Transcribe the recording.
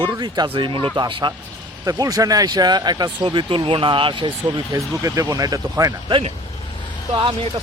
জরুরি কাজেই মূলত আসা। তা গুলশানে আইসা একটা ছবি তুলবো না আর সেই ছবি ফেসবুকে দেবো না, এটা তো হয় না, তাই না? তো আমি একটা